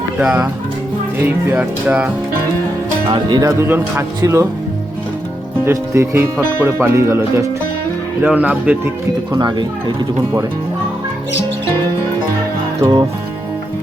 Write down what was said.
এই পেয়ারটা, আর এরা দুজন খাচ্ছিল, জাস্ট দেখেই ফট করে পালিয়ে গেল। জাস্ট এরাও নামবে ঠিক কিছুক্ষণ আগে, এই কিছুক্ষণ পরে। তো।